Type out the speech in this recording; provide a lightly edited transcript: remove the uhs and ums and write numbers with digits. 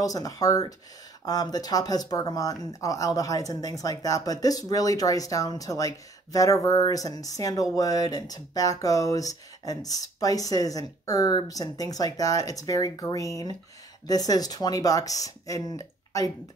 And the heart. The top has bergamot and aldehydes and things like that. But this really dries down to like vetivers and sandalwood and tobaccos and spices and herbs and things like that. It's very green. This is 20 bucks, and I